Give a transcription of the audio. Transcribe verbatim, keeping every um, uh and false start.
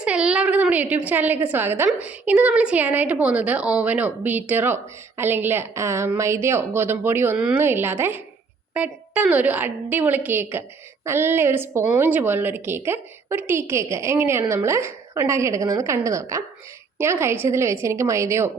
എല്ലാവർക്കും നമ്മുടെ യൂട്യൂബ് ചാനലിലേക്ക് സ്വാഗതം. ഇന്ന് നമ്മൾ ചെയ്യാനായിട്ട് പോകുന്നത് ഓവനോ ബീറ്ററോ അല്ലെങ്കിൽ മൈദയോ ഗോതമ്പ് പൊടിയോ ഒന്നും ഇല്ലാതെ പെട്ടെന്നൊരു അടിപൊളി കേക്ക്, നല്ലൊരു സ്പോഞ്ച് പോലുള്ളൊരു കേക്ക്, ഒരു ടീ കേക്ക് എങ്ങനെയാണ് നമ്മൾ ഉണ്ടാക്കിയെടുക്കുന്നതെന്ന് കണ്ടു നോക്കാം. ഞാൻ കഴിച്ചതിൽ വെച്ച് എനിക്ക് മൈദയോ